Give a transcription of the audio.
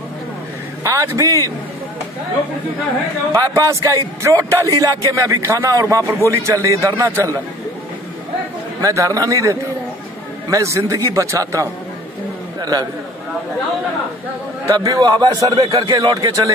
आज भी बाईपास का टोटल इलाके में अभी खाना और वहां पर गोली चल रही है, धरना चल रहा है। मैं धरना नहीं देता, मैं जिंदगी बचाता हूं। तब भी वो हवाई सर्वे करके लौट के चले।